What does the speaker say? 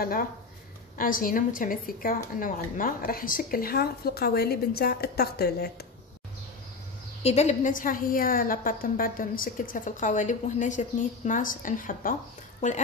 على عجينه متماسكة نوعا ما. راح نشكلها في القوالب نتاع ال tartelettes. إذا البنات ها هي la pâte من بعد ما شكلتها في القوالب، وهنا جاتني 12 حبه. والآن.